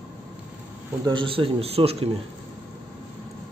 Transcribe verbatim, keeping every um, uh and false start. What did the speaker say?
Вот даже с этими сошками.